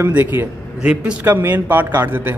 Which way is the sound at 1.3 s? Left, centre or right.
Right.